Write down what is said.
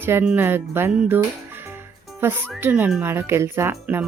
ಕಿಚನ್ಗೆ ಬಂದು ಫಸ್ಟ್ ನಾನು ಮಾಡೋ ಕೆಲಸ ನಮ್ಮ.